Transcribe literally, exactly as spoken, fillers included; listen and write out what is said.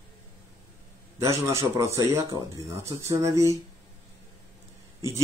Даже нашего праотца Якова двенадцать сыновей. И